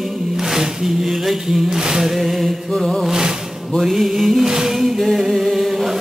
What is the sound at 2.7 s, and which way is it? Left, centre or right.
Music, centre.